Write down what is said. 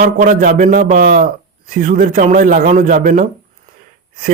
করা যাবে না বা শিশুদের চামড়ায় লাগানো যাবে না।